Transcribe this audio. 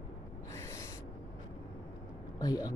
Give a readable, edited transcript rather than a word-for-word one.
Ay, ang